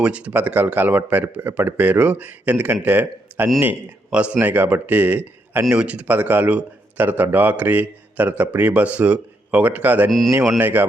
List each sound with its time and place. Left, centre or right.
0.0 s a man's voice: centre
4.1 s a man's voice: right
4.4 s speech: right
5.6 s a man's voice: centre
10.1 s speech: centre
10.6 s speech: right